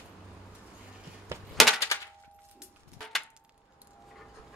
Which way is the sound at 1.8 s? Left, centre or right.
Left.